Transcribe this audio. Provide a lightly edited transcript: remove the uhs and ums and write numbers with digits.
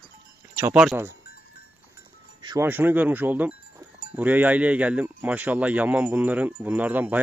Çapar lazım. Şu an şunu görmüş oldum. Buraya yaylaya geldim. Maşallah yaman bunlardan bayağı.